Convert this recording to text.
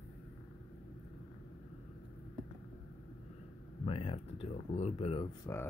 Might have to do a little bit of